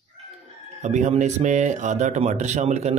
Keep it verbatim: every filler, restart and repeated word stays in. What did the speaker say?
अभी हमने इसमें आधा टमाटर शामिल करना।